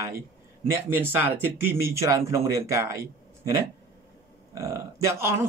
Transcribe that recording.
យ អ្នកមានសារធាតុគីមីច្រើនក្នុងរាងកាយ ឃើញទេ ទាំងអស់នោះ។